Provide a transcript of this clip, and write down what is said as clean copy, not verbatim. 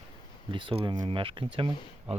Лісовими мешканцями, але.